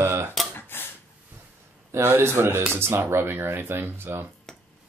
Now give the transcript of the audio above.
You know, it is what it is. It's not rubbing or anything, so.